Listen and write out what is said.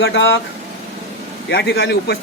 घटक या ठिकाणी उपस्थित.